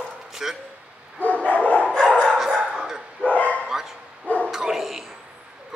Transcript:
Sit. Here. Watch. Cody.